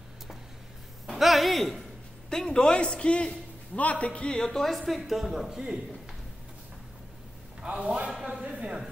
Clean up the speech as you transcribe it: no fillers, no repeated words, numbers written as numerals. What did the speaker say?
Daí, tem dois que, notem que eu estou respeitando aqui a lógica de evento.